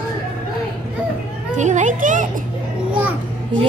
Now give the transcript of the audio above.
Do you like it? Yeah.